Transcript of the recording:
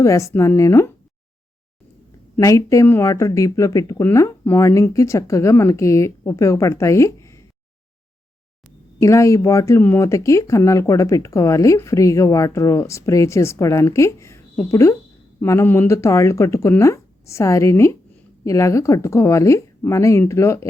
వేస్తున్నాను నేను. Night time water డీప్లో పెట్టుకున్న మార్నింగ్కి చక్కగా మనకి ఉపయోగపడతాయి. ఇలా ఈ బాటిల్ మూతకి కన్నాలు కూడా పెట్టుకోవాలి, ఫ్రీగా వాటర్ స్ప్రే చేసుకోవడానికి. ఇప్పుడు మనం ముందు తాళ్ళు కట్టుకున్న శారీని ఇలాగ కట్టుకోవాలి. మన ఇంట్లో.